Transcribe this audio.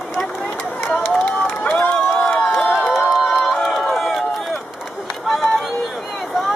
Закрытым столом. И подарите.